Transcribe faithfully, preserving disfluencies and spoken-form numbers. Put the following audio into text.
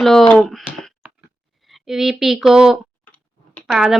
లో ఇవి పీకో పాదం.